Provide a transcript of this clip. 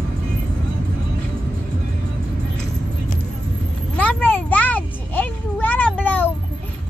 Na verdade, ele não era branco.